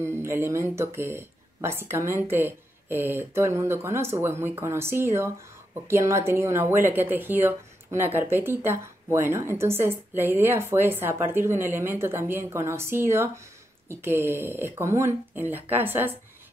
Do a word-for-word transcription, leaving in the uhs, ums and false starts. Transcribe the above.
Un elemento que básicamente eh, todo el mundo conoce o es muy conocido, o quien no ha tenido una abuela que ha tejido una carpetita. Bueno, entonces la idea fue esa, a partir de un elemento también conocido y que es común en las casas.